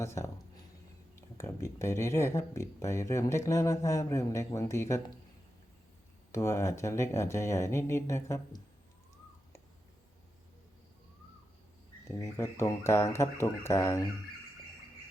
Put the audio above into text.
เสา ก็บิดไปเรื่อยๆครับบิดไปเริ่มเล็กแล้วนะครับ เริ่มเล็กบางทีก็ ตัวอาจจะเล็กอาจจะใหญ่นิดๆนะครับ ทีนี้ก็ตรงกลางครับตรงกลาง